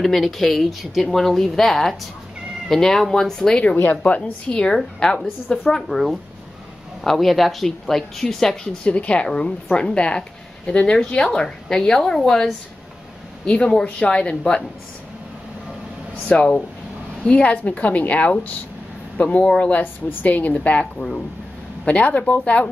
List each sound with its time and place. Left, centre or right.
0.0 s speech: centre
3.7 s a woman's voice: left
4.0 s a woman's voice: left
5.9 s speech: centre
8.8 s a woman's voice: left
16.3 s speech: centre
17.2 s a woman's voice: left
19.8 s a woman's voice: left
21.8 s a woman's voice: left